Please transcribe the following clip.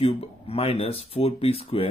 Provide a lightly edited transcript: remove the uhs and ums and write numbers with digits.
Cube minus 4p square.